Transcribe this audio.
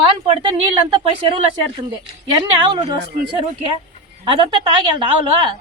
వాన పడితే నీళ్ళంతా పోయి చెరువులో చేరుతుంది. ఎన్ని ఆవులు వస్తుంది చెరువుకి, అదంతా తాగేది ఆవులు.